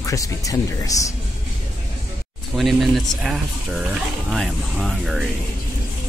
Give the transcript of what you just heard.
Crispy tenders. 20 minutes after, I am hungry.